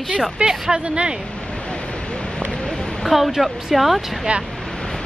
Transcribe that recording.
This bit has a name. Coal Drops Yard. Yeah.